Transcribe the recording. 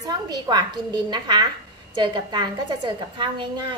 ช่องดีกว่ากินดินนะคะ เจอกับการก็จะเจอกับข้าวง่าย